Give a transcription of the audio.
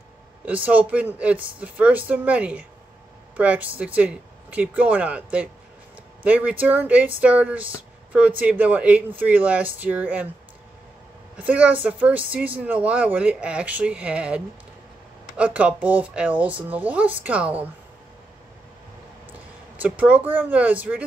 is hoping it's the first of many practices to keep going on. They returned 8 starters for a team that went 8-3 last year, and I think that's the first season in a while where they actually had a couple of L's in the loss column. It's a program that has